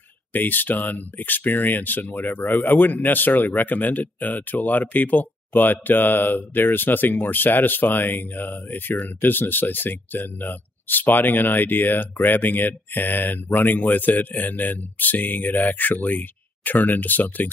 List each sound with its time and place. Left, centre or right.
0.3 s speech: left